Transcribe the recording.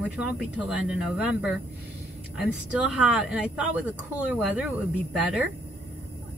Which won't be till the end of November. I'm still hot, and I thought with the cooler weather it would be better.